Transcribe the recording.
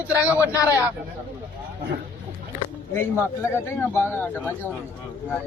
చిత్రంగా కొట్టినారయ్యా. ఈ మొక్కలకైతే ఇంకా బాగా మంచిగా ఉంది.